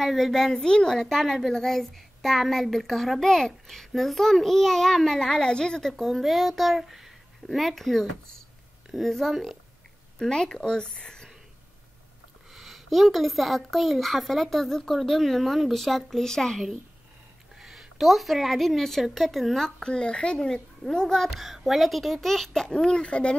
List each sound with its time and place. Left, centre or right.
0.0 s a child's voice: centre
10.1 s a woman's voice: centre
12.5 s a child's voice: centre
17.6 s a child's voice: centre
19.8 s a woman's voice: centre